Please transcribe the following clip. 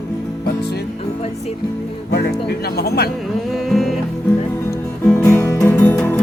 Pansit. Ang pansit. Balik, di na mahuman.